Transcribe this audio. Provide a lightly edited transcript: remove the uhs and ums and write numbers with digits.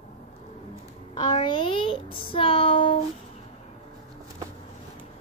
Alright, so.